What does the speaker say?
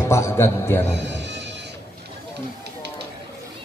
Pa'gantianan.